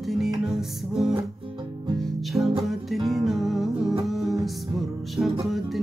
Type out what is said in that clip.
قدني نصبر، شحال قدني نصبر، شحال قدني.